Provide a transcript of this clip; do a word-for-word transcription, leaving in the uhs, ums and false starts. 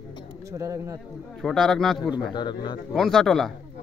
छोटा रघुनाथपुर। छोटा रघुनाथपुर में। कौन सा टोला?